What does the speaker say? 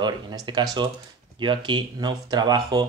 Y en este caso yo aquí no trabajo.